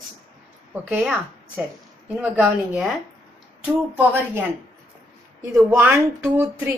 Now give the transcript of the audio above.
ஓகேயா? சரி, இனிமே கவனிங்க. 2 பவர் n, இது 1 2 3.